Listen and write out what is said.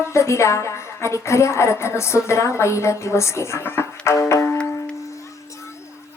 दिला आणि खऱ्या अर्थानं सुंदरामाईला दिवस गेले.